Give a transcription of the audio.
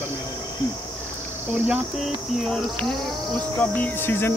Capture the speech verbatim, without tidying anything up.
में होगा। और यहाँ पे पियर्स है, उसका भी सीजन।